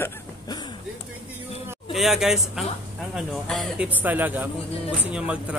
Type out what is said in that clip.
Kaya guys, ang tips talaga kung gusto niyo mag